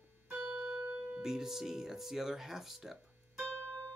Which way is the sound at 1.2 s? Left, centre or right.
Centre.